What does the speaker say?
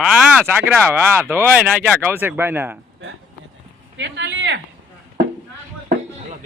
હા સાગરા, વાહ, ધોય નાખ્યા કૌશિકભાઈ ના. 45.